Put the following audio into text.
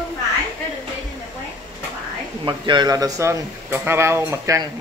Phải, cái đường đi cho nhà quét. Phải. Mặt trời là the sun, còn how about mặt trăng?